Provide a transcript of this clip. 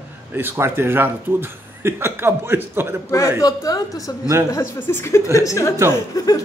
Esquartejaram tudo e acabou a história por aí. Guardou tanto essa virgindade pra ser esquartejada. Então.